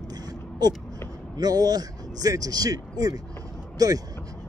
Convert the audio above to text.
8, 9, 10 și 1, 2,